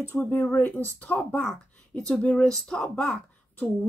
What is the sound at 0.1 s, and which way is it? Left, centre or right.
A woman's voice, left.